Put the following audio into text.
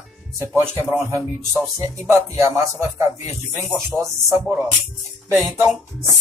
Você pode quebrar um raminho de salsinha e bater. A massa vai ficar verde, bem gostosa e saborosa. Bem, então,